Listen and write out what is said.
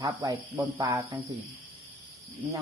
ทับไว้บนปากจั่งซี้